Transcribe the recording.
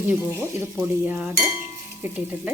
പോകും. ഇത് പൊടിയാതെ കിട്ടിയിട്ടുണ്ട്.